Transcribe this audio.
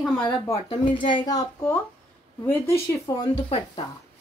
हमारा बॉटम मिल जाएगा आपको विद शिफॉन dupatta.